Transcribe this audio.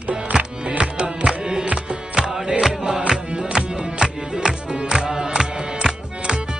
നമ്മെ നമ്മൾ പാടെ മറന്നൊന്നും ചെയ്തുകൂടാ.